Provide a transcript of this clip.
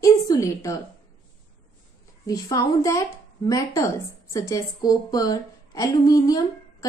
insulator. We found that metals such as copper, aluminium